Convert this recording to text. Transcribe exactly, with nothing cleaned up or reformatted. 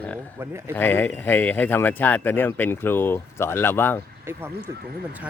วันนี้ไอ้ ให้ให้ให้ให้ธรรมชาติตัวเนี้ยมันเป็นครูสอนเราบ้าง ไอ้ความรู้สึกตรงที่มันชัด